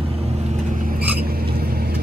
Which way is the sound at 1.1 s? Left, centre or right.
Right.